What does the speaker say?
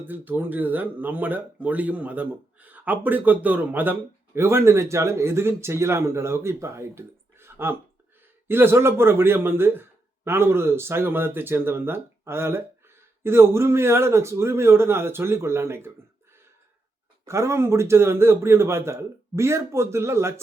தோன்றியதுதான் நம்மட மொழியும் மதமும். அப்படி கொத்த ஒரு மதம் எவன் நினைச்சாலும் எதுவும் செய்யலாம் என்ற அளவுக்கு இப்போ ஆயிட்டுது. ஆம், இதில் சொல்ல போகிற விடயம் வந்து, நானும் ஒரு சைவ மதத்தைச் சேர்ந்தவன் தான். அதால் இது உரிமையோடு நான் அதை சொல்லிக்கொள்ளலாம்னு நினைக்கிறேன். கர்மம் பிடிச்சது வந்து எப்படின்னு பார்த்தால், பியர் போத்தில்.